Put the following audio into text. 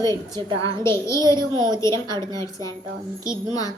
മേടിച്ചു കേട്ടോ. അതെ, ഈ ഒരു മോതിരം അവിടെ നിന്ന് മേടിച്ചതാണ് കേട്ടോ. എനിക്ക് ഇത് മാത്രം.